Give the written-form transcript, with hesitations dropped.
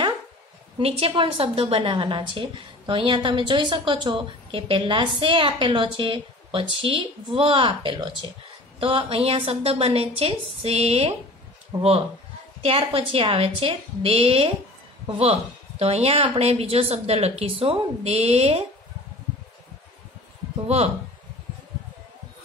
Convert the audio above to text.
નીચે પણ શબ્દો બનાવવાના છે. તો અહીંયા તમે જોઈ શકો છો કે પહેલાં સે આપેલો છે, પછી વ આપેલો છે. તો અહીંયા શબ્દ બને છે સે વ. ત્યાર પછી આવે છે દે વ. તો અહીંયા આપણે બીજો શબ્દ લખીશું દે વ.